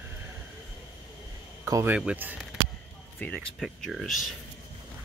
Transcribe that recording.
Co-made with Phoenix Pictures.